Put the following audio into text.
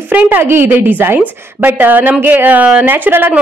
Different ಆಗಿ ಇದೆ designs, but ನಮಗೆ ನ್ಯಾಚುರಲ್ ಆಗಿ.